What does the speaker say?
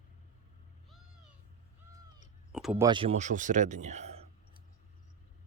Побачимо, що всередині.